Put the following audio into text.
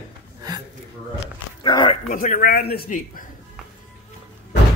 All right, we're gonna take a ride in this Jeep.